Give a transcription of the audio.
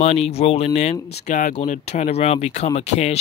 Money rolling in. This guy going to turn around, become a cash.